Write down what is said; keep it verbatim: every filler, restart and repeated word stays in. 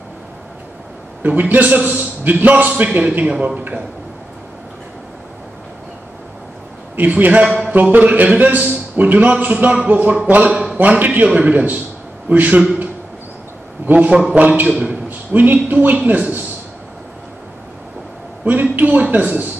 The witnesses did not speak anything about the crime. If we have proper evidence, we do not should not go for quali- quantity of evidence. We should go for quality of evidence. We need two witnesses. We need two witnesses.